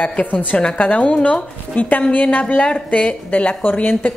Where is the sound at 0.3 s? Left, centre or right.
Left.